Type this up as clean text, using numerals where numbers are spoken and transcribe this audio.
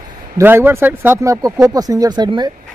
Driver side, साथ में आपको को पैसेंजर साइड में।